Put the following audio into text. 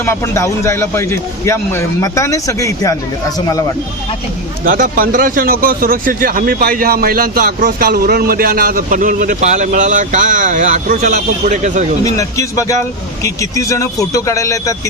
आपण धावून जायला पाहिजे या मताने सगळे इथे आलेले आहेत असं मला वाटतं. दादा, 1500 नको, सुरक्षेची हमी पाहिजे हा महिलांचा आक्रोश काल उरणमध्ये आणि आज पनवेलमध्ये पाहायला मिळाला. काय या आक्रोशाला आपण पुढे कसं घेऊन? तुम्ही नक्कीच बघाल की किती जण फोटो काढायला येतात.